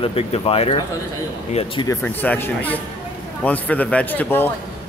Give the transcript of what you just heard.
The big divider. You got two different sections. One's for the vegetable.